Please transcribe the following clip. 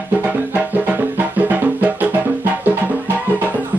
(no speech)